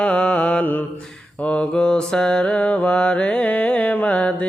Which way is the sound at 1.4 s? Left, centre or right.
Left.